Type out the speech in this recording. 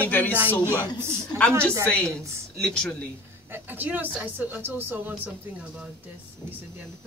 Very sober. I'm just saying, literally. Do you know, I told someone something about death recently, and the